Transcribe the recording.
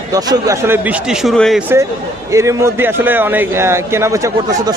দর্শক, আসলে বৃষ্টি শুরু হয়ে গেছে, এর মধ্যে আসলে অনেক কেনা বেচা করতেছে।